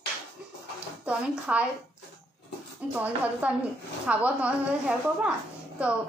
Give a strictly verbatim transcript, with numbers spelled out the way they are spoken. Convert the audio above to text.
তো আমি খাই, তোমাদের সাথে তো আমি খাবো, তোমাদের সাথে শেয়ার করবো না তো।